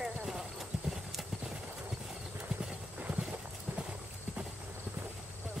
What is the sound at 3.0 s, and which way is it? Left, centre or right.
Clip-clop, right.